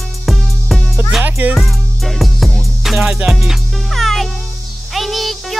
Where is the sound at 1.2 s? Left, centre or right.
Right.